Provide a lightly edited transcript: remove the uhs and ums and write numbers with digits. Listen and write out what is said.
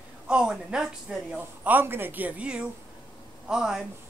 Oh, in the next video, I'm going to give you I'm